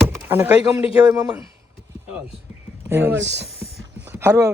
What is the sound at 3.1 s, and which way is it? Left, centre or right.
Speech, right.